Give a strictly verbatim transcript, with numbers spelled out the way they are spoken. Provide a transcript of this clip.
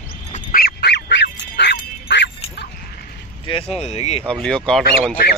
कैसे दे देगी। अब लियो काटना बन चुका है।